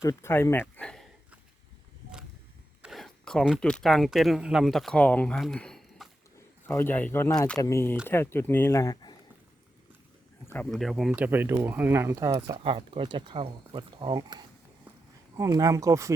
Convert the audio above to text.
จุดไคลแม็กซ์ ของจุดกลางเต็นท์ลำตะคองครับ เขาใหญ่ก็น่าจะมีแค่จุดนี้แหละ ครับ เดี๋ยวผมจะไปดูห้องน้ำถ้าสะอาดก็จะเข้าปวดท้อง ห้องน้ำก็ฟรี